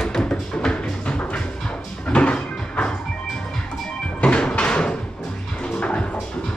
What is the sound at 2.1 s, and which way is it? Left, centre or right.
Music, left.